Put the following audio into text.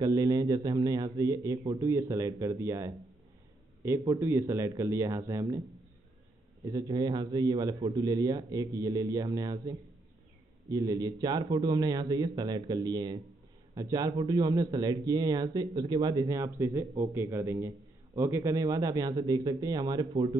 कर ले लें। जैसे हमने यहाँ से ये एक फ़ोटो ये सेलेक्ट कर दिया है, एक फ़ोटो ये सेलेक्ट कर लिया यहाँ से हमने, इसे जो है यहाँ से ये वाला फ़ोटो ले लिया, एक ये ले लिया हमने यहाँ से, ये ले लिया, चार फ़ोटो हमने यहाँ से ये सेलेक्ट कर लिए हैं। अब चार फ़ोटो जो हमने सेलेक्ट किए हैं यहाँ से, उसके बाद इसे आपसे इसे ओके कर देंगे। ओके करने के बाद आप यहाँ से देख सकते हैं हमारे फ़ोटो।